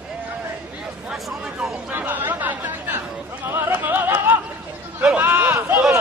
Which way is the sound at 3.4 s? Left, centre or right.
Right.